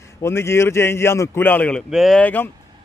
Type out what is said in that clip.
ഒന്ന് gear change ചെയ്യാൻ നിൽക്കൂല ആളുകൾ. വേഗം.